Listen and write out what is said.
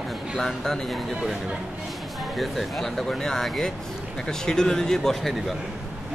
প্ল্যানটা নিজে নিজে করে নেবা, ঠিক আছে? প্ল্যানটা করে নিয়ে আগে একটা শিডিউল অনুযায়ী বসাই দিবা।